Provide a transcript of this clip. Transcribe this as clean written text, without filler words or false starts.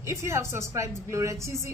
If you have subscribed to Gloria Chizzy